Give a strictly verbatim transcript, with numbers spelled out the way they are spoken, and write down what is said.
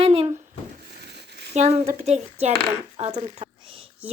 Mənim yanımda bir dəqiqə gəlirəm. Adım.